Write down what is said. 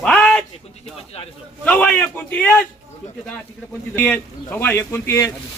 5, 29, 25, 29.25, तुमचे 10 तिकडे 25, 29.25.